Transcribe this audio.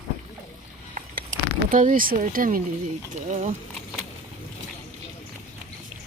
ওটা যদি সোয়েটা মিলে যেত।